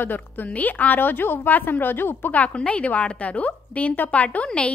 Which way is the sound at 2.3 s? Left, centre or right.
Left.